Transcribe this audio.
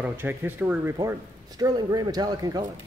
AutoCheck history report. Sterling gray metallic in color.